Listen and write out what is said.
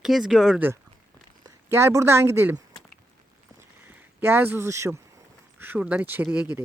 Herkes gördü. Gel buradan gidelim. Gel Zuzuşum. Şuradan içeriye girelim.